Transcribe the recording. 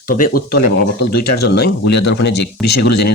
তবে উত্তল এবং অবতল দুইটার জন্যই গোলীয় দর্পণের যে বিষয়গুলো জেনে।